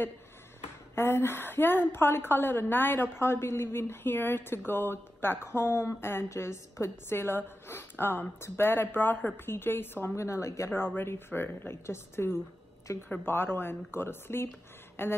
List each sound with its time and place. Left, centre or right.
0.9 s a woman's voice: left
11.0 s a woman's voice: left